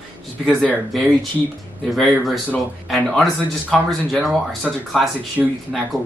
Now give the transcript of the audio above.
just because they are very cheap, they're very versatile, and honestly, just Converse in general are such a classic shoe. You cannot go